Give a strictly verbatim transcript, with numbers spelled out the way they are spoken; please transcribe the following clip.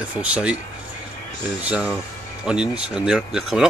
Beautiful sight is uh, onions, and they're, they're coming up.